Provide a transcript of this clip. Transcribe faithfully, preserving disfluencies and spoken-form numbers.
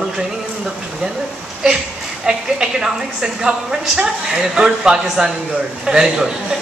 Training in the, to begin with? Ec- economics and government. Like a good Pakistani girl. Very good.